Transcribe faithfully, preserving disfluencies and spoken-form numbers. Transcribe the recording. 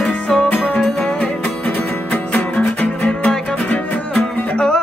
All my life, so I'm feeling like I'm doomed. Oh.